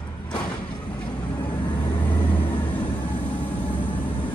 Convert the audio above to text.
(no speech)